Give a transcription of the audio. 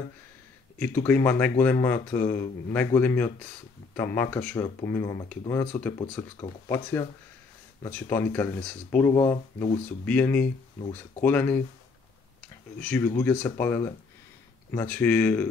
И тука има најголемиот та мака што ја поминува Македонецот е под српска окупација. Значи, тоа никаде не се зборува, многу се убиени, многу се колени, живи луѓе се палеле. Значи,